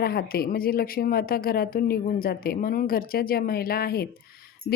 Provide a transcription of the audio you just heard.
राहते, म्हणजे लक्ष्मी माता घरातून निघून जाते. म्हणून घरच्या ज्या महिला आहेत.